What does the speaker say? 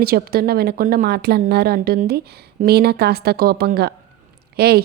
చెప్తున్నా వినకుండా మాటలు అన్నారు అంటుంది మీనా కాస్త కోపంగా. ఏయ్!